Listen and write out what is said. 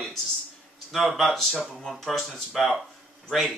It's not about just helping one person, it's about rating.